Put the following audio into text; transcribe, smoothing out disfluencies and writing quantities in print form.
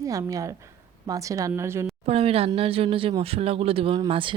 আমি আর মাছের রান্নার জন্য পর আমি রান্নার জন্য যে মশলাগুলো দেবো, মাছের।